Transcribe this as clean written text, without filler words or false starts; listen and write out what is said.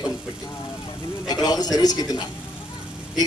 पट्टी. एकला सर्विस कीतना.